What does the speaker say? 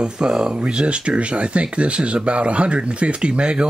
Of resistors. I think this is about 150 mega.